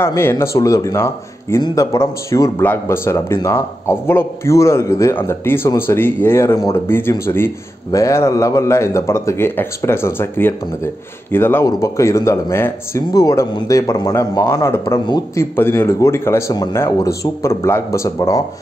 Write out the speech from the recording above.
எல்லாமே என்ன சொல்லுது அப்படின்னா இந்த படம் ஷியூர் பிளாக் பஸ்டர் அப்படின்னா அவ்வளோ பியூராக இருக்குது. அந்த டீசரும் சரி, ஏஆர்எம்மோட பிஜிஎம் சரி, வேற லெவலில் இந்த படத்துக்கு எக்ஸ்பெக்டேஷன்ஸை கிரியேட் பண்ணுது. இதெல்லாம் ஒரு பக்கம் இருந்தாலுமே சிம்புவோட முந்தைய படமான மாநாடு படம் 117 கோடி கலெக்ஷன் பண்ண ஒரு சூப்பர் பிளாக் பஸ்டர் படம்.